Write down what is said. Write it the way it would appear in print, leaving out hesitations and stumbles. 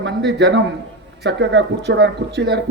మంది జనం చక్కగా కూర్చోవడానికి కుర్చీలు.